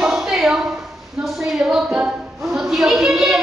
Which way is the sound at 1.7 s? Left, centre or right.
Centre.